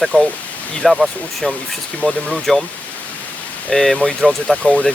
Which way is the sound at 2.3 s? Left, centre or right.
Centre.